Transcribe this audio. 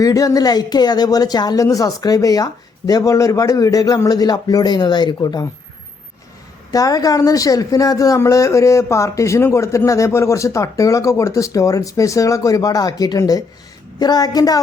Video ഒന്ന് like ചെയ്യുക, അതേപോലെ ചാനലൊന്ന് സബ്സ്ക്രൈബ് ചെയ്യുക. ഇതേപോലുള്ള ഒരുപാട് വീഡിയോകൾ നമ്മളിതിൽ അപ്ലോഡ് ചെയ്യുന്നതായിരിക്കും കേട്ടോ. താഴെ കാണുന്ന ഷെൽഫിനകത്ത് നമ്മൾ ഒരു പാർട്ടീഷനും കൊടുത്തിട്ടുണ്ട്. അതേപോലെ കുറച്ച് തട്ടുകളൊക്കെ കൊടുത്ത് സ്റ്റോറേജ് സ്പേസുകളൊക്കെ ഒരുപാട് ആക്കിയിട്ടുണ്ട്. ഈ റാക്കിന്റെ.